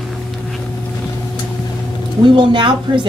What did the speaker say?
We will now present.